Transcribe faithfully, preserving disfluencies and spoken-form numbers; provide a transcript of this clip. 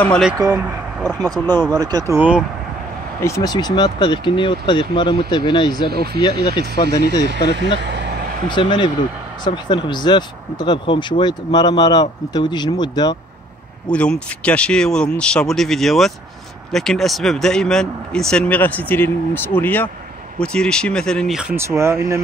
السلام عليكم ورحمة الله وبركاته. ايتما سويتما تقادي كني وتقادي خمارة متابعينا أعزاء الاوفياء إلى خيد فان دانيتا ديال قناة النق مسماني فلوق. سامحتنا بزاف نتغاب خوم شوية مارا مارا نتوديج المدة وذهم تفكاشي وذهم نشربوا لي فيديوهات، لكن الأسباب دائما الإنسان مي غاسي تيري المسؤولية وتيري شي مثلا يخف نسوها إنما.